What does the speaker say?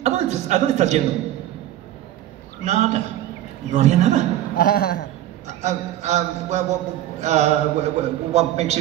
¿A dónde estás yendo? Nada. No había nada. Well, what makes you